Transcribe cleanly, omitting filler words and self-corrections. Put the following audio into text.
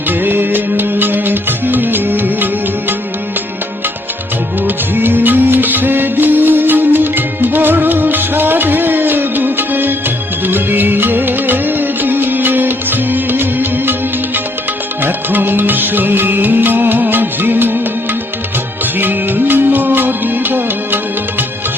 নিয়েছি। বুঝিনি সেদিন বড় সাধে বুকে দুলিয়ে দিয়েছি। এখন শূন্য ঝিমুক ছিন্ন হৃদয়।